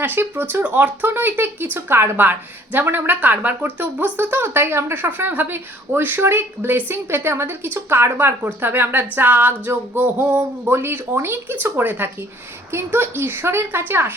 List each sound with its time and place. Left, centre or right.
0.0 s speech: right
5.0 s speech: right